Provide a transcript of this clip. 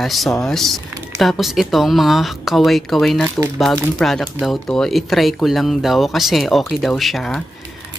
Sauce. Tapos itong mga kaway-kaway na to, bagong product daw to. I-try ko lang daw kasi okay daw siya.